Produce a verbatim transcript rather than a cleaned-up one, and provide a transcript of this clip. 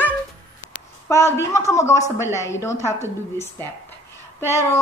Pag di man ka magawa sa balay, you don't have to do this step. Pero,